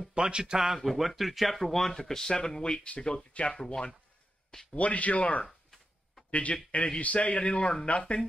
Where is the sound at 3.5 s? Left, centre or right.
Left.